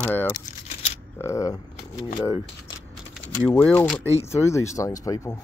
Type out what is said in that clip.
Have. You know, you will eat through these things, people.